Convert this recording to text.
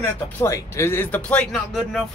At the plate. Is the plate not good enough?